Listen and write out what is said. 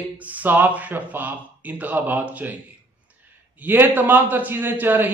साफ शफाफ इंतखाबात चाहिए। ये तमाम तर चीज़ें चल रही।